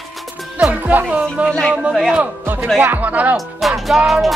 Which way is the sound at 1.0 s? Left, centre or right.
Right.